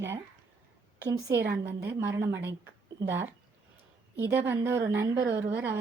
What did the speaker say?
கிம் சேரான் வந்து மரணம் அடைந்தார். இதை வந்து ஒரு நண்பர் ஒருவர்.